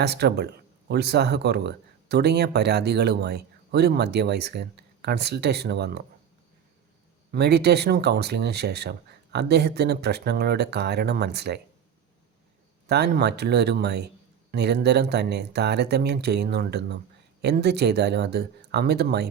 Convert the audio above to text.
Gas trouble, ഉത്സാഹക്കുറവ് തുടങ്ങിയ പരാതികളുമായി ഒരു മധ്യവയസ്കൻ കൺസൾട്ടേഷന് വന്നു. മെഡിറ്റേഷനും കൗൺസിലിങ്ങിനും ശേഷം അദ്ദേഹത്തിന് പ്രശ്നങ്ങളുടെ കാരണം മനസ്സിലായി. താൻ മറ്റുള്ളവരുമായി നിരന്തരം തന്നെ താരതമ്യം ചെയ്യുന്നുണ്ടെന്നും എന്ത് ചെയ്താലും അത് അമിതമായി.